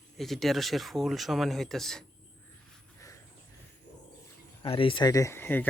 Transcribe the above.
এই যে ঢেঁড়সের ফুল সমান হইতেছে। আর এই সাইডে এই।